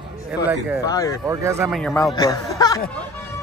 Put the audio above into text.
It's like a fire. Orgasm in your mouth, bro.